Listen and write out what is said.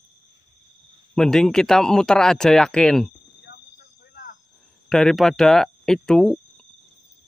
Mending kita muter aja yakin. Daripada itu.